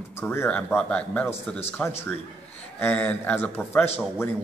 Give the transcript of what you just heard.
Career and brought back medals to this country. And as a professional, winning